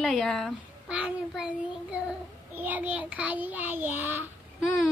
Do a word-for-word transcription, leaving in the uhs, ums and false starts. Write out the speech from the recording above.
या. पाणी पाणी एक खाली आहे. हम्म.